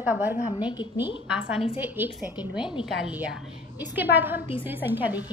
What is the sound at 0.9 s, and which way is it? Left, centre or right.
A woman's voice, centre.